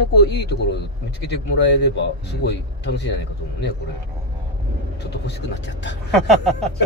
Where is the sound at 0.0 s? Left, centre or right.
Left.